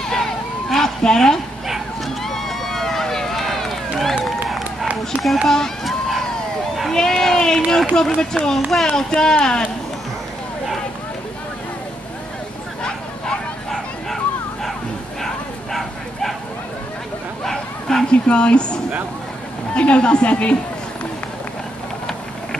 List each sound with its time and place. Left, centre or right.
0.1 s a sound: centre
2.2 s run: centre
5.2 s run: centre
6.9 s a sound: centre
7.9 s speech: centre
8.5 s a child's voice: centre
8.9 s speech: centre
13.7 s bow-wow: centre
17.5 s bow-wow: centre
18.0 s speech: centre